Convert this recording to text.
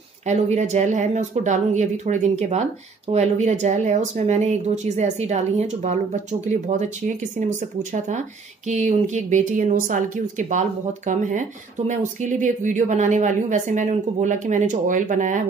Aloe vera gel है, मैं उसको डालूंगी अभी थोड़े दिन के बाद। तो aloe vera gel है, उसमें मैंने एक दो चीज़ें ऐसी डाली हैं जो बालों बच्चों के लिए बहुत अच्छी हैं। किसी ने मुझसे पूछा था कि उनकी एक बेटी है 9 साल की, उसके बाल बहुत कम हैं, तो मैं उसके लिए भी एक वीडियो बनाने वाली हूँ। वैसे मैंने उनको बोला कि मैंने जो ऑयल बनाया है।